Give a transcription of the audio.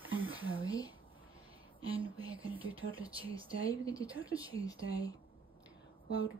And Chloe, and we're going to do Toddler Tuesday. We're going to do Toddler Tuesday, Wild.